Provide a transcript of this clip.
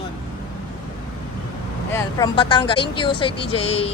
Ayan, from Batangas. Thank you, Sir TJ.